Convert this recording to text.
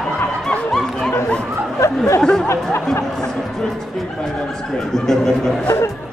Some drinks being made on screen.